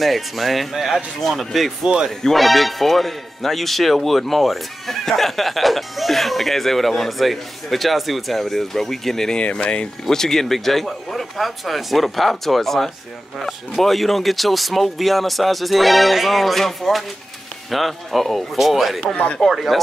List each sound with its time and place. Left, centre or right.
0.0 s speech: centre
9.4 s speech: left
10.0 s speech: centre
19.1 s speech: left
19.4 s speech: centre